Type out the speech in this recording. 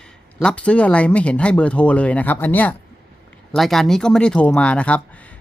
รับซื้ออะไรไม่เห็นให้เบอร์โทรเลยนะครับ อันเนี้ย รายการนี้ก็ไม่ได้โทรมานะครับ